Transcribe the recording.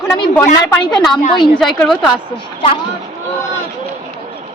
এখন আমি বন্যার পানিতে নামবো, এনজয় করবো, তো আসো।